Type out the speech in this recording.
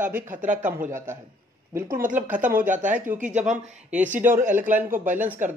भी खतरा कम हो जाता है, बिल्कुल मतलब खत्म हो जाता है। क्योंकि जब हम एसिड और एल्कलाइन को बैलेंस कर